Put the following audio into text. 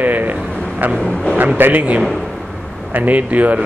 I'm telling him, I need your